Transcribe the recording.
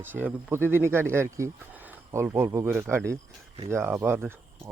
আমি প্রতিদিনই কাটি আর কি, অল্প অল্প করে কাটি। এই যে আবার।